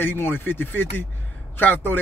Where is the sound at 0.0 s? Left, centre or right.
Left.